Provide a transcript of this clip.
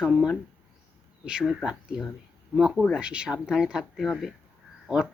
সম্মান এ সময় প্রাপ্তি হবে। মকর রাশি, সাবধানে থাকতে হবে।